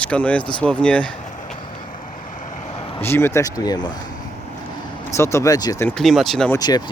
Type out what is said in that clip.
No jest dosłownie, zimy też tu nie ma. Co to będzie? Ten klimat się nam ociepli.